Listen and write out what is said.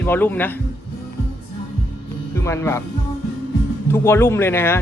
Volume นะ คือมันแบบ ทุก volume เลยนะฮะ